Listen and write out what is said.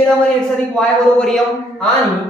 छेदामध्ये x अधिक y बरोबर m आणि.